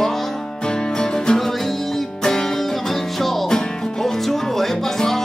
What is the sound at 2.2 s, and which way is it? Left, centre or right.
Music, centre.